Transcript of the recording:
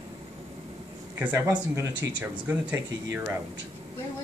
Because I wasn't going to teach, I was going to take a year out. Where was